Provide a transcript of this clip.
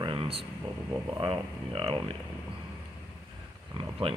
Friends, blah, blah, blah, blah. I don't need, I'm not playing.